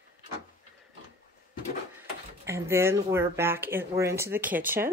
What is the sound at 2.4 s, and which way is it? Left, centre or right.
Speech, centre.